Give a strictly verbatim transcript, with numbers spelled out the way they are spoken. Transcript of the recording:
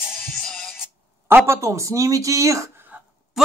А потом снимите их.